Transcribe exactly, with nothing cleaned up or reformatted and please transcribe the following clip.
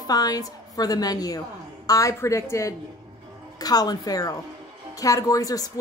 Fiennes for The Menu. I predicted Colin Farrell. Categories are split.